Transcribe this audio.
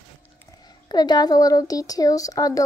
Gonna draw the little details on the